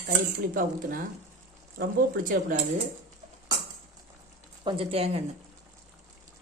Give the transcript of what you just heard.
தயிர் புளிப்பாக ஊற்றுனா ரொம்ப புளிச்சிடக்கூடாது. கொஞ்சம் தேங்காய் எண்ணெய்.